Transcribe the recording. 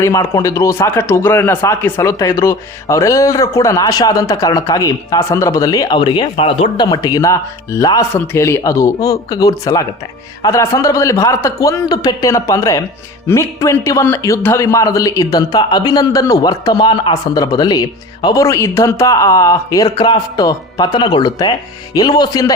ಮಾಡ್ಕೊಂಡಿದ್ರು, ಸಾಕಷ್ಟು ಉಗ್ರರನ್ನ ಸಾಕಿ ಸಲುತ್ತಾ ಇದ್ರು. ಅವರೆಲ್ಲರೂ ಕೂಡ ನಾಶ ಆದಂಥ ಕಾರಣಕ್ಕಾಗಿ ಆ ಸಂದರ್ಭದಲ್ಲಿ ಅವರಿಗೆ ಬಹಳ ದೊಡ್ಡ ಮಟ್ಟಿಗಿನ ಲಾಸ್ ಅಂತ ಹೇಳಿ ಅದು ಗುರುತಿಸಲಾಗುತ್ತೆ. ಆದರೆ ಆ ಸಂದರ್ಭದಲ್ಲಿ ಭಾರತಕ್ಕೆ ಒಂದು ಪೆಟ್ಟೇನಪ್ಪ ಅಂದ್ರೆ, MiG-21 ಯುದ್ಧ ವಿಮಾನದಲ್ಲಿ ಇದ್ದಂಥ ಅಭಿನಂದನ್ ವರ್ತಮಾನ್ ಆ ಸಂದರ್ಭದಲ್ಲಿ ಅವರು ಇದ್ದಂಥ ಆ ಏರ್ಕ್ರಾಫ್ಟ್ ಪತನಗೊಳ್ಳುತ್ತೆ. LOCಯಿಂದ.